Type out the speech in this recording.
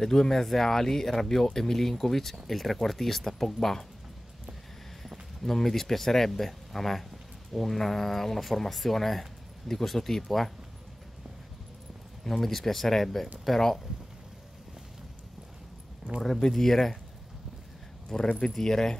Le due mezze ali, Rabiot e Milinkovic, e il trequartista Pogba. Non mi dispiacerebbe a me una formazione di questo tipo, eh. Non mi dispiacerebbe, però vorrebbe dire